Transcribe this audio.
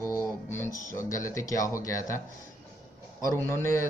वो मीन्स गलती क्या हो गया था। और उन्होंने।